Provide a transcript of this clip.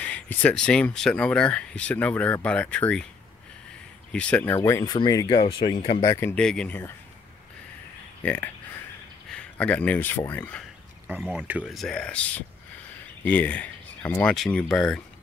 He said, see him sitting over there? He's sitting over there by that tree. He's sitting there waiting for me to go so he can come back and dig in here. Yeah. I got news for him. I'm on to his ass. Yeah. I'm watching you, bird.